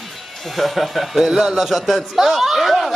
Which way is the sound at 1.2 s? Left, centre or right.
Centre.